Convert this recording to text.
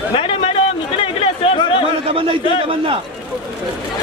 Madam madam इकडे इकडे sir. तमन्ना, तमन्ना, इथे तमन्ना.